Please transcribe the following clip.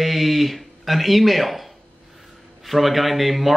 An email from a guy named